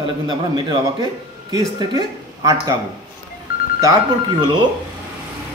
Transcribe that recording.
তাহলে কিন্তু আমরা মেয়েটার বাবাকে কেস থেকে আটকাবো। তারপর কি হলো?